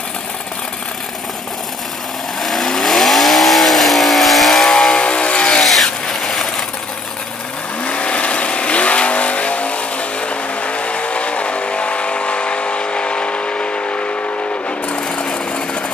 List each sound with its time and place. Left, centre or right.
2.4 s vehicle: centre
4.9 s vehicle: left
5.6 s vehicle: centre
7.8 s vehicle: left